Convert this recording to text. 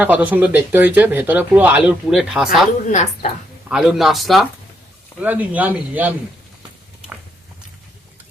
কত সুন্দর দেখতে হয়েছে, ভেতরে পুরো আলুর পুরে ঠাসা। আলুর নাস্তা। আলুর নাস্তা, ইয়ামি ইয়ামি।